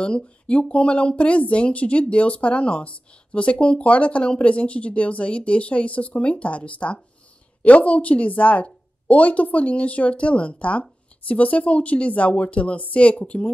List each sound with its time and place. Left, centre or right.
0.0 s speech: left